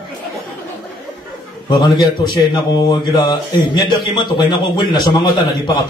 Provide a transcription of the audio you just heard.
Ba kano giya to siya ina ko gira, miyada ki mato, kay ina ko gowani na so manga wata na di pakato.